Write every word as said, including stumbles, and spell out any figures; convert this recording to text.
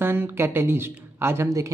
Catalyst. आज हम देखेंगे।